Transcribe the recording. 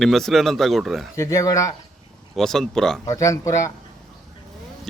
ನಿಮ್ಮ ಹೆಸರೇನಂತ ಗೌಡ್ರೆ? ಸಿದ್ದೇಗೌಡ. ವಸಂತಪುರ. ವಸಂತಪುರ.